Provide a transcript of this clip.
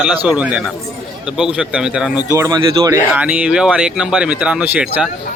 सोडून देणार. तर बघू शकता मित्रांनो, जोड म्हणजे जोड आहे आणि व्यवहार एक नंबर आहे मित्रांनो शेटचा.